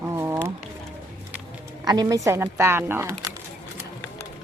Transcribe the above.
อ๋อ อันนี้ไม่ใส่น้ำตาลเนาะ จ้ะ